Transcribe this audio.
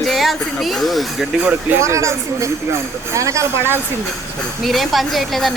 చేయాల్సింది గడ్డి కూడా క్లియర్ పోరాడాల్సిందే, నీట్గా ఉంటుంది. వెనకాల పడాల్సింది. మీరేం పని చేయట్లేదని.